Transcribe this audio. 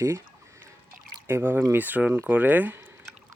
এভাবে মিশ্রণ করে।